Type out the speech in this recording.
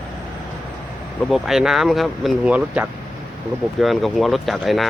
ระบบไอ้น้ำครับเป็นหัวรถจักรระบบเดียวกันกับหัวรถจักรไอ้น้ำ